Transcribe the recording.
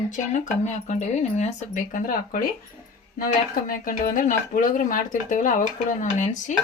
ಹುಣಸೆಹಣ್ಣು ಕಮ್ಮಿ ಹಾಕ್ಕೊಂಡೇವಿ, ನಿಮ್ಗೆ ಸ್ವಲ್ಪ ಬೇಕಂದ್ರೆ ಹಾಕ್ಕೊಳ್ಳಿ. ನಾವು ಯಾಕೆ ಕಮ್ಮಿ ಹಾಕೊಂಡೇವು ಅಂದ್ರೆ ನಾವು ಪುಳಿಯೋಗರೆ ಮಾಡ್ತಿರ್ತೇವಲ್ಲ, ಅವಾಗ ಕೂಡ ನಾವು ನೆನೆಸಿ.